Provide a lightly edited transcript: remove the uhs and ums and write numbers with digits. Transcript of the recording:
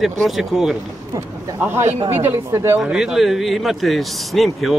Je prosjek ogradu. Aha, vidjeli ste da je ograda. Vidjeli, vi imate snimke.